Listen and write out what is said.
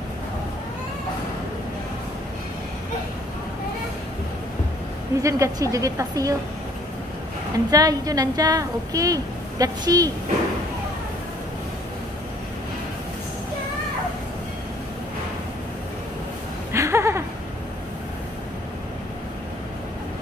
이준 같이 주겠다세요. 앉아, 이준 앉아. 오케이. 같이.